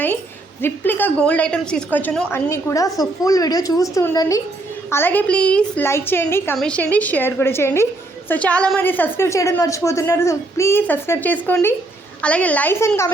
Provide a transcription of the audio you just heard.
Replica gold items తీసుకొచ్చాను అన్నీ కూడా. So full video చూస్తూ ఉండండి. అలాగే ప్లీజ్ లైక్ చేయండి, కమెంట్ చేయండి, షేర్ కూడా చేయండి. సో చాలామంది సబ్స్క్రైబ్ చేయడం మర్చిపోతున్నారు. So please subscribe చేసుకోండి. అలాగే likes and comment.